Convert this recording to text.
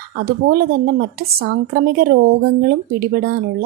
അതുപോലെ തന്നെ മറ്റ് സാംക്രമിക രോഗങ്ങളും പിടിപെടാനുള്ള